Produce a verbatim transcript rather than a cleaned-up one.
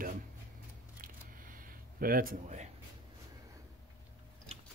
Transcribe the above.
Dumb. But that's in the way.